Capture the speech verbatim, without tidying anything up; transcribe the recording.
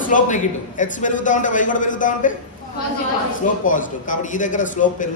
Slope negative. X పెరుగుతూ ఉంటే why కూడా పెరుగుతూ ఉంటే స్లోప్ పాజిటివ్. కాబట్టి ఈ దగ్గర స్లోప్ పెరుగు.